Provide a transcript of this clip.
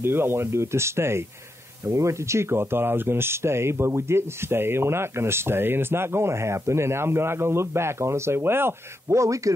Do, I want to do it to stay. And we went to Chico. I thought I was going to stay, but we didn't stay, and we're not going to stay, and it's not going to happen. And I'm not going to look back on it and say, well, boy, we could